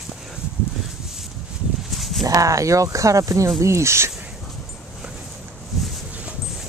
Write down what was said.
Ah, you're all caught up in your leash.